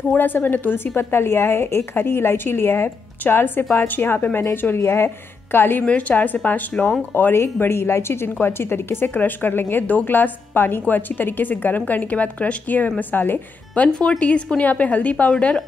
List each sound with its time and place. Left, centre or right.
0.2 s a woman's voice: left
5.9 s a woman's voice: left
13.9 s a woman's voice: centre